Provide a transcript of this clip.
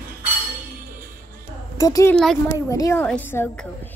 Did you like my video? It's so cool.